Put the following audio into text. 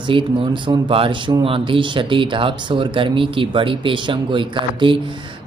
मज़ीद मानसून बारिशों, आंधी, शदीद हब्स और गर्मी की बड़ी पेशनगोई कर दी।